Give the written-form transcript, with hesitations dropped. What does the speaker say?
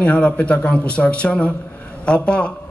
Հանրապետական կուսակցությանը, ապա։